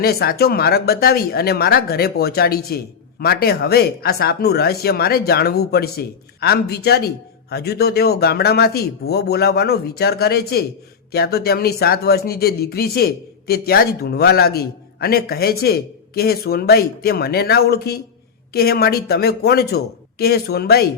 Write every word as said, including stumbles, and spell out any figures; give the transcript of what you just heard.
મને સાચો માર્ગ બતાવી અને મારા ઘરે પહોંચાડી છે, માટે હવે આ સાપનું રહસ્ય મારે જાણવું પડશે. આમ વિચારી હજુ તો તેઓ ગામડામાંથી ભૂવો બોલાવવાનો વિચાર કરે છે, ત્યાં તો તેમની સાત વર્ષની જે દીકરી છે તે ત્યાં જ ધૂણવા લાગી અને કહે છે કે હે સોનબાઈ, તે મને ના ઓળખી? કે હે માડી, તમે કોણ છો? કે હે સોનબાઈ.